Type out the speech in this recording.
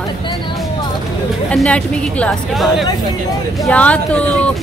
Anatomy की class के बाद या तो।